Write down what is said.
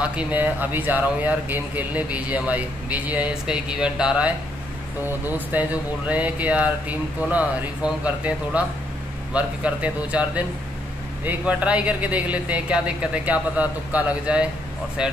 बाकी मैं अभी जा रहा हूँ यार गेम खेलने BGMI। BGIS का एक इवेंट आ रहा है, तो दोस्त हैं जो बोल रहे हैं कि यार टीम को ना रिफॉर्म करते हैं, थोड़ा वर्क करते हैं 2-4 दिन, एक बार ट्राई करके देख लेते हैं क्या दिक्कत है, क्या पता तुक्का लग जाए और सेट।